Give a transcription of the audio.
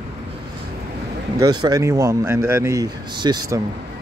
It goes for anyone and any system.